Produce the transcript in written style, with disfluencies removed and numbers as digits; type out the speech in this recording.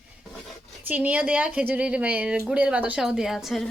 চিনিও দেয়া, খেজুরের গুড়ের বাতাসাও দেওয়া আছে।